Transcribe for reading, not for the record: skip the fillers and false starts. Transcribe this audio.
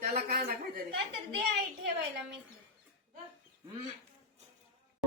त्याला कांदा खायचा रे. काय तर दे आई ठेवायला मी.